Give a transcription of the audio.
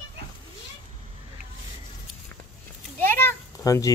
हाँ जी।